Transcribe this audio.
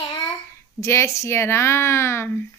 Jai Siya Ram.